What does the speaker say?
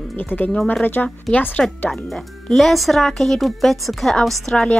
የተገኘው መረጃ ያስረዳል። ለስራ ከሄዱበት ከአውስትራሊያ።